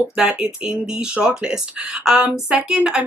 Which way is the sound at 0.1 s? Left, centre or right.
Centre.